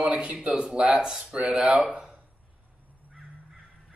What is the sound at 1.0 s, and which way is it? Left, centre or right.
Speech, centre.